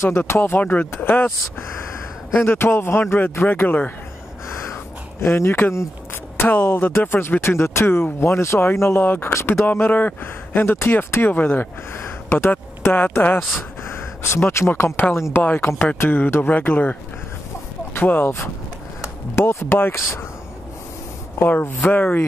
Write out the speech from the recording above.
On the 1200S and the 1200 regular, and you can tell the difference between the two. One is analog speedometer and the TFT over there, but that S is much more compelling buy compared to the regular 12. Both bikes are very,